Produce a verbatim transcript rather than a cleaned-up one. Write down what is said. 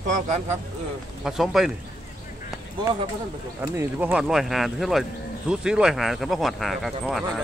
พอกันครับเออ ผสมไปนี่ บ่ครับบ่ท่านผสม อันนี้ที่ว่าฮอดร้อยหาที่ร้อยสูสีร้อยหากันว่าฮอดหาครับฮอดหา